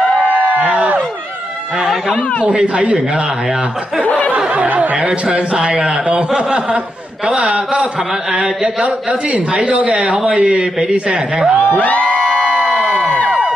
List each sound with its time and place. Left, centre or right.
0.3 s a sound: right
0.7 s a sound: right
2.6 s a man's voice: right
4.0 s speech: left
4.5 s speech: right
4.9 s a man's voice: right
8.8 s a man's voice: right
11.7 s speech: left
12.7 s crowd: right